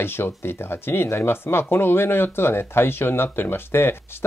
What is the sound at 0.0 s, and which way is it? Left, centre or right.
Speech, left.